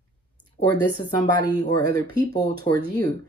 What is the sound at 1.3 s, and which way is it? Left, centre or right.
Speech, centre.